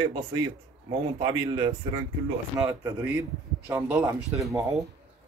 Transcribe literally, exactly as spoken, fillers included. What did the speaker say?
بسيط، مو منطعمي السرنج كله أثناء التدريب مشان نضل عم نشتغل معه.